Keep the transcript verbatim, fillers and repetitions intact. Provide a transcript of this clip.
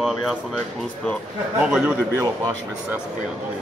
Ali ja sam nekako uspeo. Mnogo ljudi bilo, plašili se, ja sam klinac bio.